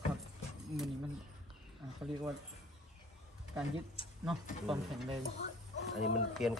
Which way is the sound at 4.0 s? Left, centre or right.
Centre.